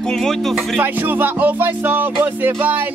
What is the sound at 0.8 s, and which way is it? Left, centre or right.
Music, right.